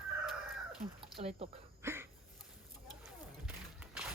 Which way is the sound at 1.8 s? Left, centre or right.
Centre.